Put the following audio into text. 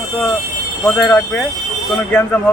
মতো বজায় রাখবে, কোনো গ্যাঞ্জাম হবে।